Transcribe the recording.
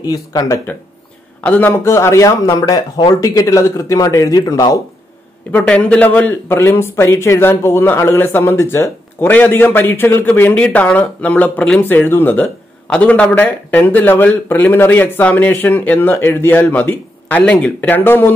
is conducted. അത് നമുക്ക് അറിയാം, നമ്മുടെ ഹോൾ ടിക്കറ്റിൽ അത് കൃത്യമായിട്ട് എഴുതിയിട്ടുണ്ടാവും. ഇപ്പോൾ 10th level prelims പരീക്ഷ എഴുതാൻ പോകുന്ന ആളുകളെ സംബന്ധിച്ച് കുറേയധികം പരീക്ഷകൾക്ക് വേണ്ടിയിട്ടാണ് നമ്മൾ പ്രിലിംസ് എഴുതുന്നത്. അതുകൊണ്ട് അവിടെ 10th level preliminary examination എന്ന് എഴുതിയാൽ മതി. അല്ലെങ്കിൽ രണ്ടോ മൂന്നോ